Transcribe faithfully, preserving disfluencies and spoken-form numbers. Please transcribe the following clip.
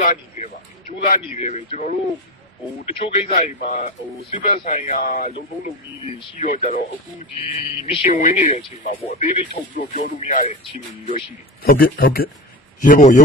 စားနေသေးပါ ကြိုးစားနေသေးပဲ။ ကျွန်တော်တို့ ဟိုတချို့ကိစ္စတွေမှာ ဟိုစစ်ဘက်ဆိုင်ရာ လုပ်ထုံးလုပ်နည်းတွေရှိတော့ကြတော့ အခုဒီ mission ဝင်နေတဲ့အချိန်မှာပေါ့ အသေးစိတ်ထုတ်ပြီးတော့ပြောလို့မရတဲ့အခြေအနေတွေတော့ရှိတယ် ။ ဟုတ်ကဲ့ ဟုတ်ကဲ့ ရဲဘော်။